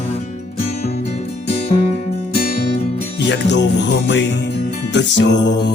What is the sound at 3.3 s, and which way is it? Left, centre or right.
Music, left.